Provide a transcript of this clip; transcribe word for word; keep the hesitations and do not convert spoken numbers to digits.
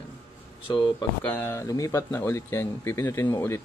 So, pagka lumipat na ulit yan, pipindutin mo ulit.